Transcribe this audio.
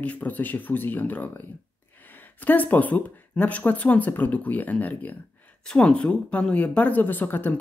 W procesie fuzji jądrowej. W ten sposób na przykład Słońce produkuje energię. W Słońcu panuje bardzo wysoka temperatura.